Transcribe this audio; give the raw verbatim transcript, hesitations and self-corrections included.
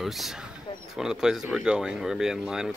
It's one of the places we're going. We're gonna be in line with